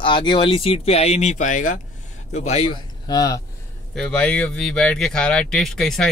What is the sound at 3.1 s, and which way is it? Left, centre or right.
Speech, centre.